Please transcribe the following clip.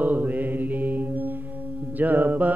वेली। जब।